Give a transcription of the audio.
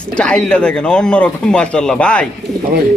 স্টাইলটা দেখেন অন্যরকম মাশাআল্লাহ ভাই। হ্যাঁ ভাই।